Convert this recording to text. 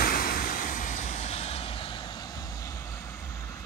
(no speech)